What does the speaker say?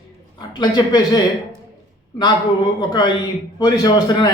అట్లా చెప్పేసి నాకు ఒక ఈ పోలీస్ వ్యవస్థని.